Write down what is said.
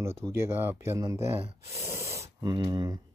두 개가 피었는데,